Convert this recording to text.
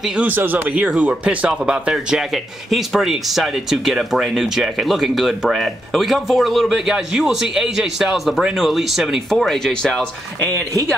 The Usos over here who were pissed off about their jacket, he's pretty excited to get a brand new jacket. Looking good, Brad. And we come forward a little bit, guys, you will see AJ Styles, the brand new Elite 74 AJ Styles, and he got